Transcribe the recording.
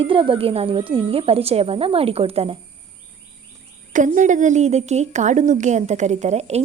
ಇದರ ಬಗ್ಗೆ ನಾನಿವತ್ತು ನಿಮಗೆ ಪರಿಚಯವನ್ನು ಮಾಡಿಕೊಡ್ತೇನೆ. ಕನ್ನಡದಲ್ಲಿ ಇದಕ್ಕೆ ಕಾಡು ನುಗ್ಗೆ ಅಂತ ಕರೀತಾರೆ.